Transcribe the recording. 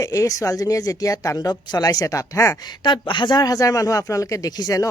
এই ছোৱালীজনীয়ে যেতিয়া তাণ্ডৱ চলাইছে তাত, হা, তাত হাজাৰ হাজাৰ মানুহ আপোনালোকে দেখিছে ন।